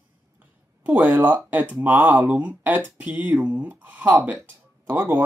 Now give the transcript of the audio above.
Puella et malum et pirum habet. Então agora